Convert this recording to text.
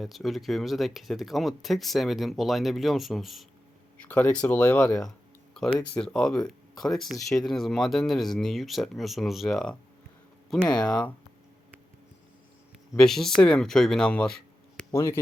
Evet, ölü köyümüze denk getirdik. Ama tek sevmediğim olay ne biliyor musunuz? Şu kara iksir olayı var ya. Kara iksir abi, kara iksir şeylerinizi, madenlerinizi niye yükseltmiyorsunuz ya? Bu ne ya? 5. seviye mi köy binam var? 12.